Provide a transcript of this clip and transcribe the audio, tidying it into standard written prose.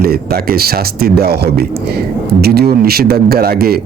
তাকে শাস্তি দেওয়া হবে। যদিও নিষেধাজ্ঞার আগে।